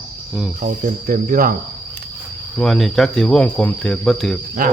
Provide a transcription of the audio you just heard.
เข้าเต็มๆ พี่น้อง งวดนี้จักสิวงกลมถืกบ่ถืก